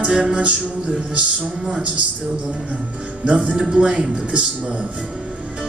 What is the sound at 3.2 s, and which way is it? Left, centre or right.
Speech, right.